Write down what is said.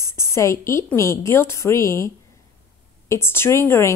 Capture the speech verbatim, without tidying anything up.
Say, eat me guilt-free. It's triggering.